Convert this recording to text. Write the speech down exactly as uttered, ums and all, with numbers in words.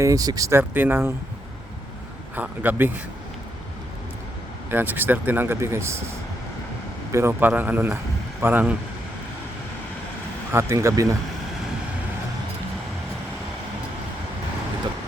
six thirty ng ha, gabi. Ayan, six thirty ng gabi guys. Pero parang ano na, parang hating gabi na. Ito.